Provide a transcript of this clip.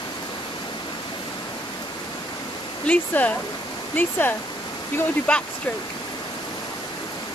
Lisa, Lisa, you got to do backstroke.